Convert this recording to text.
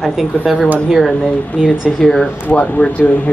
I think, with everyone here, and they needed to hear what we're doing here.